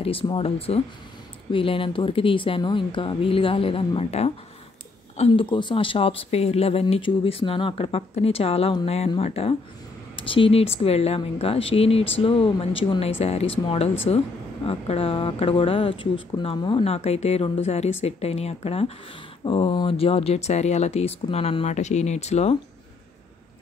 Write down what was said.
Saris models వీలైనంత వరకు తీసాను, ఇంకా వీలు కాలేదన్నమాట. అందుకోసం ఆ షాప్స్ పేర్లు అవన్నీ చూపిస్తున్నాను. అక్కడ పక్కనే చాలా ఉన్నాయన్నమాట. షీ నీడ్స్కి వెళ్ళాము. ఇంకా షీ నీడ్స్లో మంచిగా ఉన్నాయి శారీస్ మోడల్స్. అక్కడ కూడా చూసుకున్నాము. నాకైతే 2 శారీస్ సెట్ అయినాయి అక్కడ. జార్జెట్ శారీ అలా తీసుకున్నాను అనమాట షీ నీడ్స్లో.